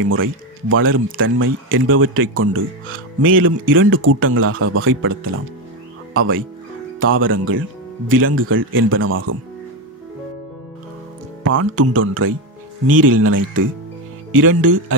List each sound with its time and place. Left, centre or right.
0.0 s speech: right
11.4 s speech: right